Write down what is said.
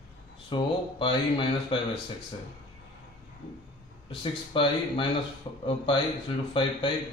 So pi minus pi by 6, 6 pi minus pi is equal to 5 pi.